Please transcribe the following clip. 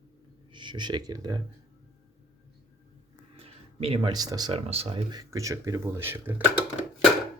Şu şekilde minimalist tasarıma sahip küçük bir bulaşıklık.